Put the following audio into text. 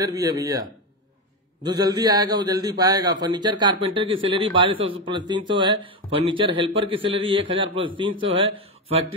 भी है भैया, जो जल्दी आएगा वो जल्दी पाएगा। फर्नीचर कारपेंटर की सैलरी 1200 प्लस 300 है। फर्नीचर हेल्पर की सैलरी 1000 प्लस 300 है। फैक्ट्री।